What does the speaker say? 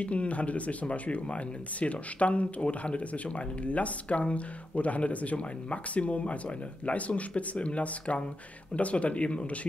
Handelt es sich zum Beispiel um einen Zählerstand oder handelt es sich um einen Lastgang oder handelt es sich um ein Maximum, also eine Leistungsspitze im Lastgang? Und das wird dann eben unterschieden.